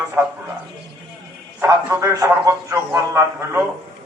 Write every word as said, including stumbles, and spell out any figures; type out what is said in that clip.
ছাত্ররা, ছাত্রদের সর্বোচ্চ কল্যাণ হলো।